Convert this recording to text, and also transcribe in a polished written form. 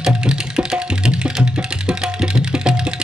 (no speech)